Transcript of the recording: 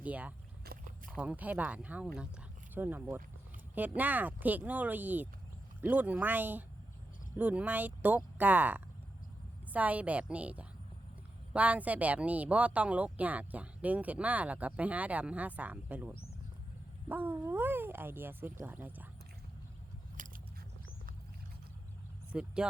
เดียของไทบ้านเฮาเนาะจ้ะ ชนบท เฮ็ดนาเทคโนโลยีรุ่นใหม่ รุ่นใหม่ตกกล้าใส่แบบนี้จ้ะ หว่านใส่แบบนี้ บ่ต้องหลกยากจ้ะ ดึงขึ้นมาแล้วก็ไปหาดำหาสามไปโลด โอ้ย ไอเดียสุดยอดนะจ้ะ สุดยอด